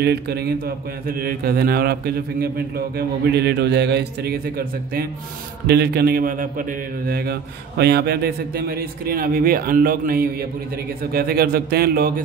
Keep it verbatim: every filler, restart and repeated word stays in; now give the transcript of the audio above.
Delete करेंगे तो आपको यहाँ से डिलीट कर देना है और आपके जो फिंगरप्रिंट लॉक है वो भी डिलीट हो जाएगा। इस तरीके से कर सकते हैं। डिलीट करने के बाद आपका डिलीट हो जाएगा। और यहाँ पे आप देख सकते हैं मेरी स्क्रीन अभी भी अनलॉक नहीं हुई है पूरी तरीके से। कैसे कर सकते हैं लॉक।